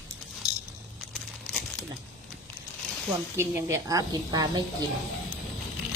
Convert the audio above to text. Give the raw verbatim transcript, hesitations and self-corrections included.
ความกินอย่างเดียวอ้าวกินปลาไม่กิน